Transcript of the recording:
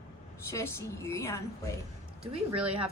学习语言会。 Do we really have